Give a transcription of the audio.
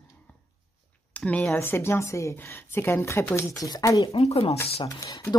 Mais c'est bien, c'est quand même très positif. Allez, on commence.